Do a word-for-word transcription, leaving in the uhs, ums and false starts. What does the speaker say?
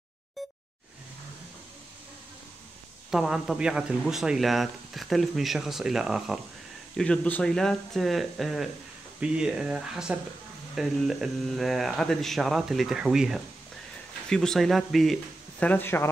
طبعا طبيعة البصيلات تختلف من شخص إلى آخر. يوجد بصيلات بحسب عدد الشعرات اللي تحويها. في بصيلات بثلاث شعرات.